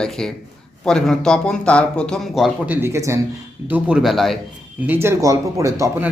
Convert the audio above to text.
লেখে। পরে তপন তার প্রথম গল্পটি লিখেছেন দুপুরবেলায়। নিজের গল্প পড়ে তপনের।